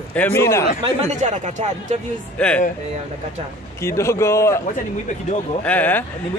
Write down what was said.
Mina. My manager anakataa interviews. Anakataa. Kidogo. Wacha nimuibe kidogo.